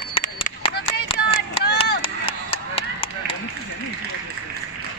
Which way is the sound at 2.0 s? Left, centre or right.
Centre.